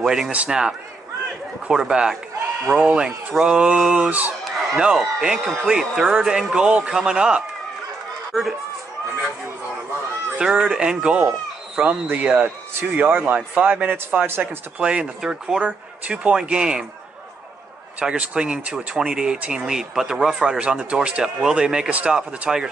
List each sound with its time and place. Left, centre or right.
0.0 s a man's voice: centre
2.6 s speech: right
8.3 s speech: centre
10.3 s speech: centre; by 14.5 s right
14.8 s speech: centre
17.9 s speech: centre